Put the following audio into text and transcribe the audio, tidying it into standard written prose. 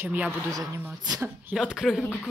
Чем я буду заниматься? Я открою.